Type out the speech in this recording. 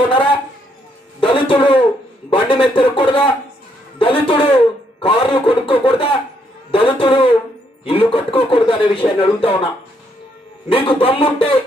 ఉన్నారా? దళితులు బండి మీద తిరగకూడదా? దళితుడు కార్లు కొనుక్కోకూడదా? దళితుడు ఇల్లు కట్టుకోకూడదా అనే విషయాన్ని అడుగుతా ఉన్నా. మీకు దమ్ముంటే.